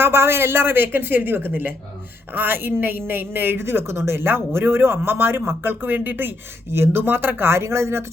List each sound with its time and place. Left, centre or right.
0.0 s a woman's voice: right